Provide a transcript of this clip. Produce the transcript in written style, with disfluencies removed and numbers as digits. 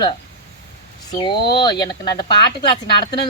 So எனக்கு நான் இந்த பாட்டு கிளாஸ் நடத்துனது.